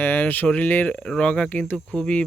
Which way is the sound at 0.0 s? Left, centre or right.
Left.